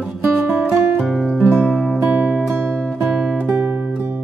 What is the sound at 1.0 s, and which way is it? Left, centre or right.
Music, centre.